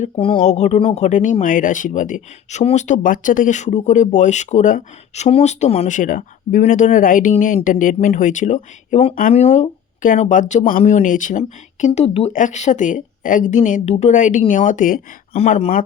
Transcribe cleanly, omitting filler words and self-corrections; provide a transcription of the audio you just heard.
কোনো অঘটনও ঘটেনি মায়ের আশীর্বাদে। সমস্ত বাচ্চা থেকে শুরু করে বয়স্করা, সমস্ত মানুষেরা বিভিন্ন ধরনের রাইডিং নিয়ে এন্টারটেনমেন্ট হয়েছিল এবং আমিও কেন বাদ যাবো, আমিও নিয়েছিলাম। কিন্তু একসাথে একদিনে দুটো রাইডিং নেওয়াতে আমার মা।